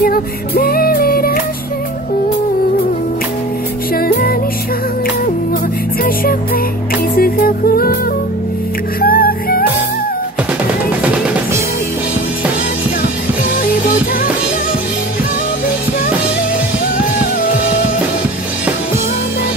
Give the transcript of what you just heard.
美丽的事物，伤了你，伤了我，才学会彼此呵护。爱情追不着脚，一步到老，好比这里路，让我们。